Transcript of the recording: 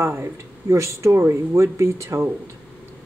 Your story would be told.